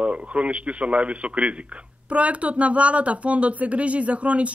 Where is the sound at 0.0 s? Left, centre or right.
Right.